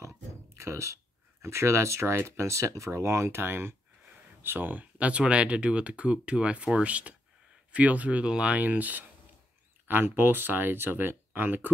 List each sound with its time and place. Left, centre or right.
0.6 s speech: right
1.4 s speech: right
8.5 s speech: right